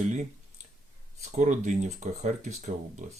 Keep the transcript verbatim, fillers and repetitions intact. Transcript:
Селі Скородинівка, Харківська область.